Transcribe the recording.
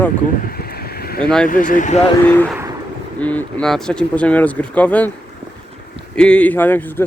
Roku. Najwyżej grali na trzecim poziomie rozgrywkowym i ich największy sukces.